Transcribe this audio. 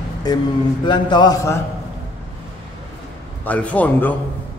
En planta baja, al fondo,